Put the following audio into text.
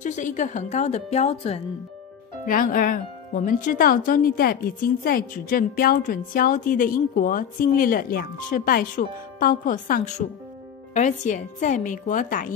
这是一个很高的标准。然而，我们知道 Johnny Depp 已经在举证标准较低的英国经历了两次败诉，包括上诉，而且在美国打赢。